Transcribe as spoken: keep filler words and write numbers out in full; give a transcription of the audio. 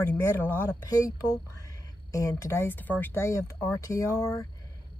Already met a lot of people, and today's the first day of the R T R.